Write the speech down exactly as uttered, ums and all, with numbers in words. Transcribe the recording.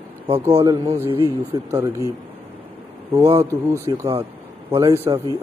وقال المنذري في الترغيب رواته ثقات وليس في.